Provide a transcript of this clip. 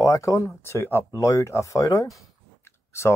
Icon to upload a photo. So